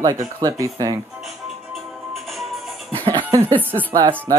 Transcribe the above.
Like a clippy thing. And this is last night.